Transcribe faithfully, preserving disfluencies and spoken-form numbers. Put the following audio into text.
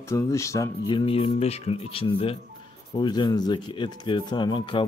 Yaptığınız işlem yirmi yirmi beş gün içinde o üzerinizdeki etkileri tamamen kaldırır.